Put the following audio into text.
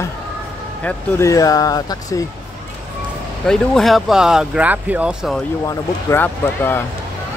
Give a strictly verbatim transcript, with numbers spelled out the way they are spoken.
Head to the uh, taxi. They do have uh, Grab here also. You want to book Grab, but uh,